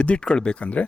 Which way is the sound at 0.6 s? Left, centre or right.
Left.